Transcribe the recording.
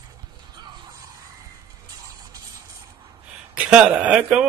Caraca,